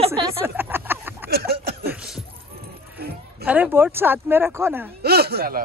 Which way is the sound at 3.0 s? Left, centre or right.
Right.